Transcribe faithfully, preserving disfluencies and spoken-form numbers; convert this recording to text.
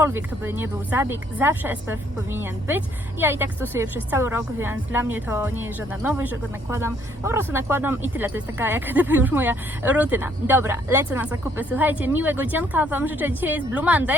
To by nie był zabieg, zawsze S P F powinien być. Ja i tak stosuję przez cały rok, więc dla mnie to nie jest żadna nowość, że go nakładam. Po prostu nakładam i tyle. To jest taka jak gdyby już moja rutyna. Dobra, lecę na zakupy. Słuchajcie, miłego dzionka Wam życzę. Dzisiaj jest Blue Monday.